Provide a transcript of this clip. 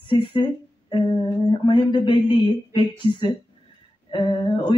Sesi ama hem de belleği, bekçisi. O